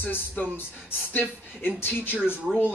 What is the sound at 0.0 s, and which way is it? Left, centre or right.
Speech, left.